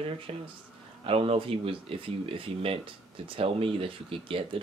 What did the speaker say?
Chest. I don't know if he meant to tell me that you could get the